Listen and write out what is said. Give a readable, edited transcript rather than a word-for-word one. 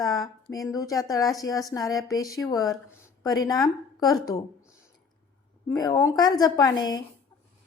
मेंदूच्या तळाशी असणाऱ्या पेशीवर परिणाम करतो. ओंकार जपाने.